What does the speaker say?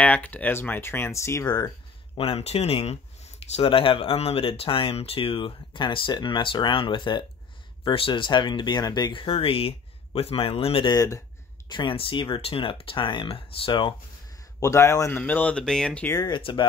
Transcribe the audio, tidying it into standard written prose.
Act as my transceiver when I'm tuning so that I have unlimited time to kind of sit and mess around with it versus having to be in a big hurry with my limited transceiver tune-up time. So we'll dial in the middle of the band here. It's about